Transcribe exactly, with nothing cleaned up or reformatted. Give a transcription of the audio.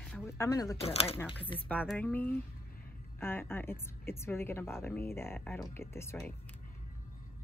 I w I'm gonna look it up right now because it's bothering me. Uh, uh, it's, it's really gonna bother me that I don't get this right.